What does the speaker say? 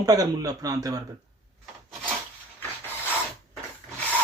টাকার মূল্যে আপনারা আনতে পারবেন।